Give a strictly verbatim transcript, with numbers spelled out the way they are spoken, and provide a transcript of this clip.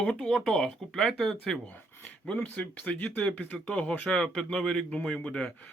Ото, ото, купляйте цей во. Будемо си- сидіти після того, ще під Новий рік, думаю, буде.